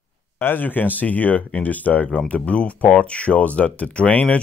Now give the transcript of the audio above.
As you can see here in this diagram, the blue part shows that the drainage